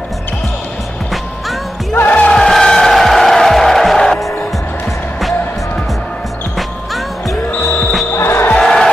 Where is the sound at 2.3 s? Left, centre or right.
Centre.